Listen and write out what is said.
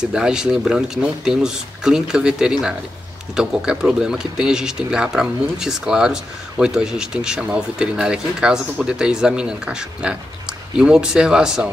Cidade, lembrando que não temos clínica veterinária. Então qualquer problema que tem, a gente tem que levar para Montes Claros, ou então a gente tem que chamar o veterinário aqui em casa para poder estar examinando o cachorro, né? E uma observação.